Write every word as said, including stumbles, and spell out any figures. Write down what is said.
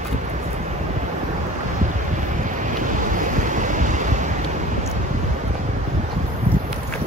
(no speech)